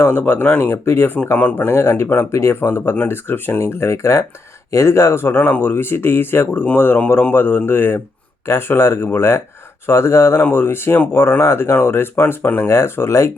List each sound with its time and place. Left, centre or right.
0.0 s speech: left
10.4 s speech: left